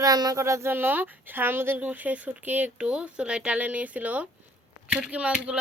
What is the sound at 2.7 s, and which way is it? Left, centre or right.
Speech, right.